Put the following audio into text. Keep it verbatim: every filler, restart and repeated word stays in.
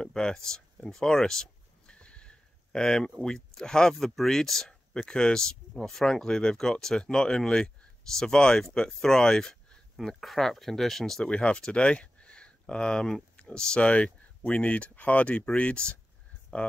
Macbeths in Forres. Um, we have the breeds because, well, frankly, they've got to not only survive but thrive in the crap conditions that we have today. Um, so we need hardy breeds.